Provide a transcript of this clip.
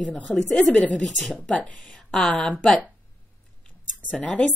Even though chalitzah is a bit of a big deal, but so now they